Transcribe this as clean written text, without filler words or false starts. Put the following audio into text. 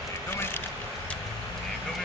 Keep coming. Keep coming.